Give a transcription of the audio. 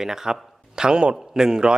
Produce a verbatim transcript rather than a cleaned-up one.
นะครับ ทั้งหมด